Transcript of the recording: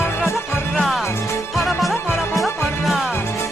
Para da para. Para para para para para.